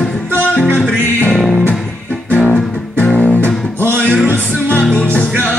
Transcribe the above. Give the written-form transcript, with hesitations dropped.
только три. Ой, Русь, матушка.